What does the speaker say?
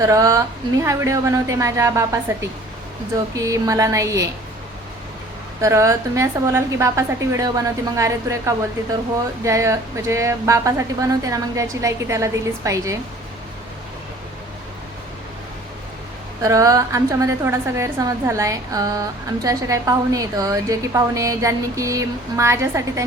तर मी हा व्हिडिओ बनवते माझ्या बापासाठी, जो की मला नाही आहे. तर तुम्ही असं बोलाल की बापासाठी व्हिडिओ बनवते, मग अरे तुरे का बोलते? तर हो, ज्या म्हणजे बापासाठी बनवते ना, मग ज्याची लायकी त्याला दिलीच पाहिजे. तर आमच्यामध्ये थोडासा गैरसमज झाला आहे. आमचे असे काही पाहुणे आहेत, जे की पाहुणे ज्यांनी की माझ्यासाठी.